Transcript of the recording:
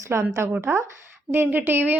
అంతా కూడా. దీనికి టీవీ.